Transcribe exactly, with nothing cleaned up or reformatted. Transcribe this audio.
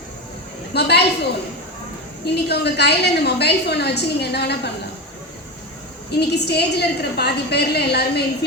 Mobile phone. இன்னைக்கு உங்கள் கையில் இந்த மொபைல் ஃபோனை வச்சு நீங்கள் என்ன வேணால் பண்ணலாம். இன்னைக்கு ஸ்டேஜில் இருக்கிற பாதி பேரில் எல்லாருமே.